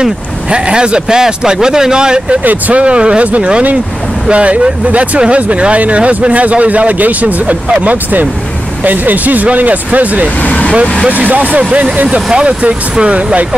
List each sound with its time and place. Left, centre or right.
0.0 s speech: right
10.4 s vehicle: left
11.1 s speech: right